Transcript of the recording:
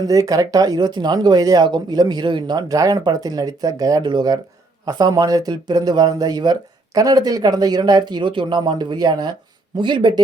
கரெக்டாக 24 வயதே ஆகும் இளம் ஹீரோயின் தான் டிராகன் படத்தில் நடித்த கயாடு லோகர். அசாம் மாநிலத்தில் பிறந்து வளர்ந்த இவர் கன்னடத்தில் கடந்த 2021ஆம் ஆண்டு வெளியான முகில் பெட்டே.